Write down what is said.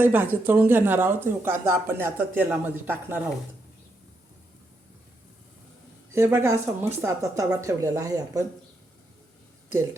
भाजी तळून घेणार आहोत. हे कांदा आपण आता तेलामध्ये टाकणार आहोत. हे बघा, असा मस्त आता तवा ठेवलेला आहे आपण तेल.